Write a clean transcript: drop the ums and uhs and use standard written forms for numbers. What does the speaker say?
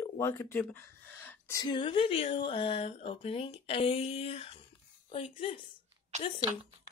Welcome to a video of opening a, like this thing.